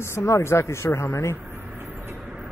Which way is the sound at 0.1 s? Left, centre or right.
Left.